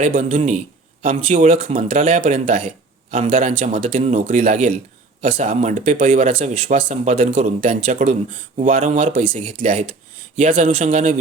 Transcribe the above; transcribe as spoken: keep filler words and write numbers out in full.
बंधूंनी आमची ओळख मंत्रालयापर्यंत आहे, आमदारांच्या मदतीनं नोकरी लागेल असा मंडपे परिवाराचा विश्वास संपादन करून त्यांच्याकडून वारंवार पैसे घेतले आहेत. याच अनुषंगानं.